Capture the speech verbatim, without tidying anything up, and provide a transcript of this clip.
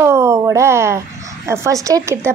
ஓட first aid kit தான்.